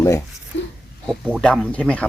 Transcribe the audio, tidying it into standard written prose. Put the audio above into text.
เลย โอ้ ปู่ดำใช่ไหมครับ